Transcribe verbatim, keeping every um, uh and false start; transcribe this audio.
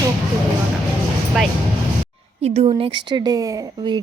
ಹೋಗ್ತೀವಿ ಇವಾಗ. ಬಾಯ್. ಇದು next day.